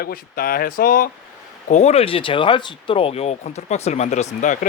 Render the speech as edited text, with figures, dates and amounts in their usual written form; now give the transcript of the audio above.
달고 싶다 해서 그거를 이제 제어할 수 있도록 요 컨트롤 박스를 만들었습니다.